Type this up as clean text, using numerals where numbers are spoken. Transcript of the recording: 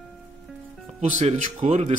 A pulseira de couro.